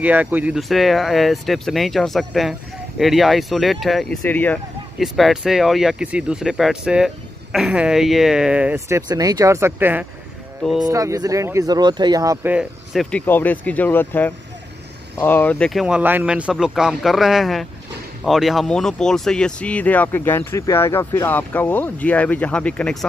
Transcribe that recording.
गया है, कोई दूसरे स्टेप से नहीं चढ़ सकते हैं। एरिया आइसोलेट है, इस एरिया इस पैड से और या किसी दूसरे पैड से ये स्टेप से नहीं चढ़ सकते हैं। तो एक्स्ट्रा विजिलेंट की ज़रूरत है यहाँ पे, सेफ्टी कवरेज की ज़रूरत है। और देखें वहाँ लाइनमैन सब लोग काम कर रहे हैं। और यहाँ मोनोपोल से ये सीधे आपके गैंट्री पे आएगा, फिर आपका वो GIB जहाँ भी कनेक्शन।